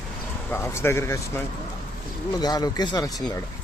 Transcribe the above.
Office దగ్గరికి వచ్చినాక full గాలి ఒకేసారి వచ్చింది ఆడ.